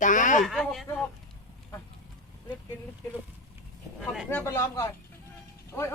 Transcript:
จ้า รีบกินรีบกินลูก ขอบคุณแม่ประลอมก่อน